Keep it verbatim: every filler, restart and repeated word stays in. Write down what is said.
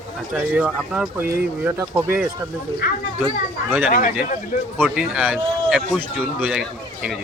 আচ্ছা, এই আপনার এই ইয়েটা কবে এস্টাবলিশ হয়েছে? দু হাজার ইংরেজি ফোরটিন, একুশ জুন দু হাজার ইংরেজি।